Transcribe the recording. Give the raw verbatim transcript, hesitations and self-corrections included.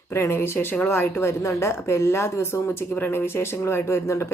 പ്രണയവിശേഷങ്ങളുമായിട്ട് വരുന്നുണ്ട്. അപ്പോൾ എല്ലാ ദിവസവും ഉച്ചയ്ക്ക് പ്രണയവിശേഷങ്ങളുമായിട്ട് വരുന്നുണ്ട്. അപ്പോൾ.